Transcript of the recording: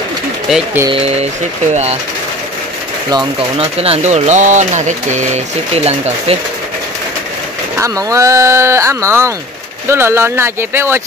Thế chị xí tư à lòng cậu nó cứ làm đồ lo là thế chị xí tư lần cậu xí. À mong ơi, à mong, đồ lo lo na chị bé.